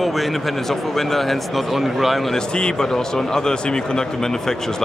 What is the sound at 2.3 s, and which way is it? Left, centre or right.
A man's voice, centre.